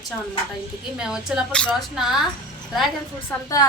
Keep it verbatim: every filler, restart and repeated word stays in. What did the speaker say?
వచ్చామన్నమాట ఇంటికి. మేము వచ్చేటప్పుడు రోషన డ్రాగన్ ఫ్రూట్స్ అంతా.